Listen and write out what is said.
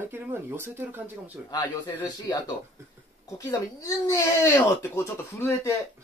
イケル・ムーアに寄せてる感じが面白い。あ、寄せるし、あと、小刻みに、ねえよってこうちょっと震えて。